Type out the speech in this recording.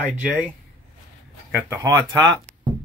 Got the hard top.